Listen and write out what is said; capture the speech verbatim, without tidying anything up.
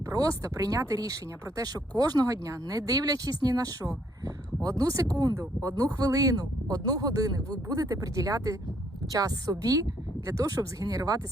Просто прийняти рішення про те, що кожного дня, не дивлячись ні на що, одну секунду, одну хвилину, одну годину ви будете приділяти час собі для того, щоб згенерувати.